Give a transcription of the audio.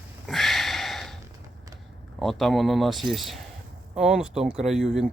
Вот там он у нас есть. Он в том краю він.